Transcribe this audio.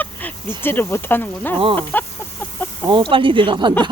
믿지를 못하는구나. 어, 빨리 대답한다.